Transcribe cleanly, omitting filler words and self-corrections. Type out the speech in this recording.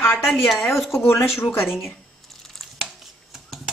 आटा लिया है उसको घोलना शुरू करेंगे।